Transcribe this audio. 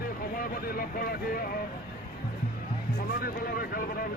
সময়ৰ প্ৰতি লক্ষ্য ৰাখি অনতিপলমে খেলপথাৰ।